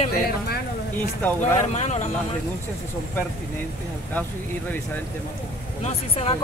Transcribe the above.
Instaurar las denuncias si son pertinentes al caso y revisar el tema. No, si se va.